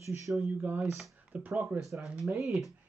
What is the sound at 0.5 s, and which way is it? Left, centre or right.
Speech, right.